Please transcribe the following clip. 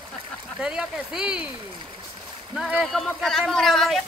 Te digo que sí. No, es como que hacemos.